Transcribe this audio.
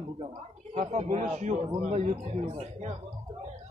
Xafa bo'lish yo'q, bunda yutuq yo'q.